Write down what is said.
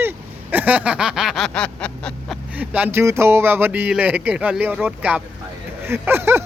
อาจารย์ชูโทรมาพอดีเลยก็เลี้ยวรถกลับ ไป